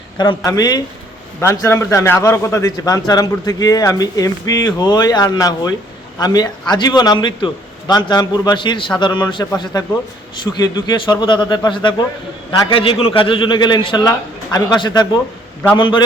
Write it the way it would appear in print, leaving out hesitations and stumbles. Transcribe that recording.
কারণ আমি বাঞ্ছারামপুর, আমি আবারও কথা দিচ্ছি, বাঞ্ছারামপুর থেকে আমি এমপি হই আর না হই, আমি আজীবন আমৃত্যু বাঞ্ছারামপুরবাসীর সাধারণ মানুষের পাশে থাকবো, সুখে দুঃখে সর্বদা তাদের পাশে থাকবো। ঢাকায় যে কোনো কাজের জন্য গেলে ইনশাল্লাহ আমি পাশে থাকবো। ব্রাহ্মণবাড়িয়া।